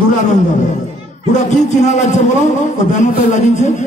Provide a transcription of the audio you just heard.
দুলা রঞ্জন। ওটা কি চিহ্ন লাগছে বলো? ওই ব্যানারটা লাগিয়েছে।